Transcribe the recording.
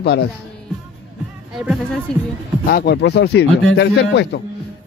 Paras. El profesor Silvio. Ah, con el profesor Silvio. Atención. Tercer puesto.